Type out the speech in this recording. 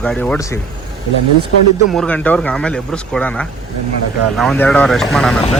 ಗಾಡಿ ಓಡಿಸಿ ಇಲ್ಲ ನಿಲ್ಸ್ಕೊಂಡಿದ್ದು 3 ಗಂಟೆವರೆಗೆ, ಆಮೇಲೆ ಎಬ್ರಿಸ್ಕೊಡೋಣ. ಏನು ಮಾಡೋಕ್ಕಾಗಲ್ಲ, ನಾವೊಂದು 2 ಅವರ್ ರೆಸ್ಟ್ ಮಾಡೋಣ ಅಂತ.